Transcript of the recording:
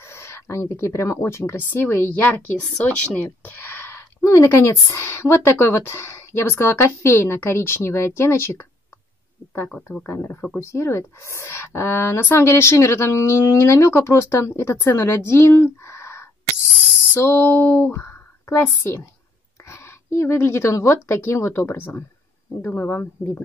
Они такие прямо очень красивые, яркие, сочные. Ну и, наконец, вот такой вот, я бы сказала, кофейно-коричневый оттеночек. Так вот его камера фокусирует. На самом деле шиммера там не намека, просто это C01 So Classy. И выглядит он вот таким вот образом. Думаю, вам видно.